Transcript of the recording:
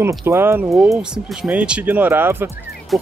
No plano ou simplesmente ignorava.